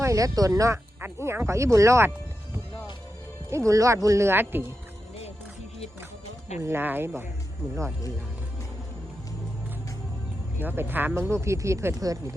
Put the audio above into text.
อยเหลือตนเนาะอันอีหยังของอีบุญรอด อีบุญรอดบุญเหลือติ บุญหลายบอกบุญรอดบุญหลาย เดี๋ยวไปถามบางลูกพีพีเพิดเพิดนี่